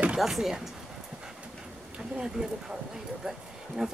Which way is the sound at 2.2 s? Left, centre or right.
Centre.